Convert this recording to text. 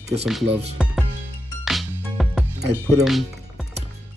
Get some gloves. I put them.